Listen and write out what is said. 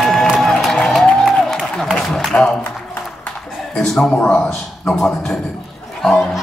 That's right. Now, it's no mirage, no pun intended.